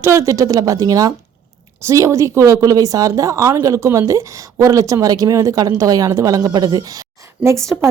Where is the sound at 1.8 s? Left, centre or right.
Right.